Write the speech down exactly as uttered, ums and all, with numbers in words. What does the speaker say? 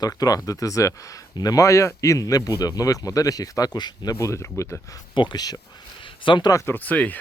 Тракторах Д Т З немає і не буде. В нових моделях їх також не будуть робити поки що. Сам трактор цей.